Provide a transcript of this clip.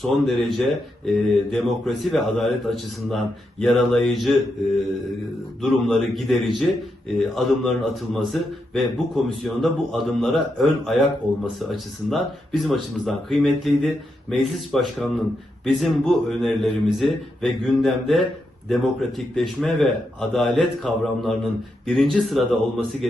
Son derece demokrasi ve adalet açısından yaralayıcı durumları giderici adımların atılması ve bu komisyonda bu adımlara ön ayak olması açısından bizim açımızdan kıymetliydi. Meclis Başkanı'nın bizim bu önerilerimizi ve gündemde demokratikleşme ve adalet kavramlarının birinci sırada olması